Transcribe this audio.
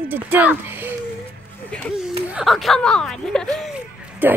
Dun, dun. Oh, come on!